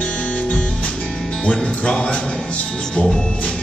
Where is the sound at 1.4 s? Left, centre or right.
Left.